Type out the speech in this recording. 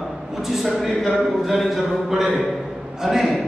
ઊંચી સક્રિયકરણ ઉર્જાની જરૂર પડે અને.